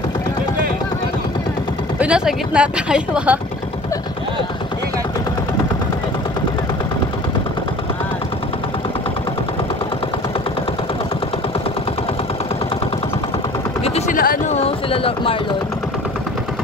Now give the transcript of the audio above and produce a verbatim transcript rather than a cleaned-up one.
Uy, nasa gitna tayo ah. Dito sila ano, sila Marlon.